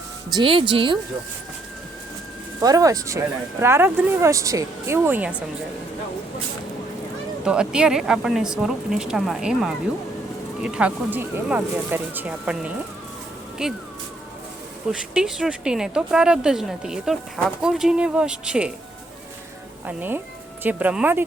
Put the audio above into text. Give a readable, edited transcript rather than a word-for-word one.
જે જીવ પરવશ છે, પ્રારબ્ધને વશ છે, એવું અહીંયા સમજાવ્યું. તો અત્યારે આપણને સ્વરૂપ નિષ્ઠામાં એમ આવ્યું કે ઠાકોરજી એમ આજ્ઞા કરે છે આપણને કે પુષ્ટિ સૃષ્ટિને તો પ્રારબ્ધ જ નથી, એ તો ઠાકોરજીને વશ છે. અને જે બ્રહ્માદિ